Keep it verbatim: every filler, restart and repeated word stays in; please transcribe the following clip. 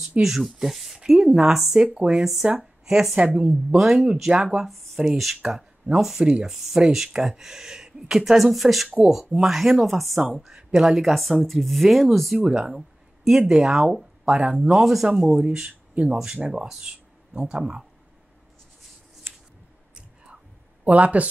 e Júpiter. E, na sequência, recebe um banho de água fresca, não fria, fresca, que traz um frescor, uma renovação pela ligação entre Vênus e Urano, ideal para novos amores e novos negócios. Não tá mal. Olá, pessoal.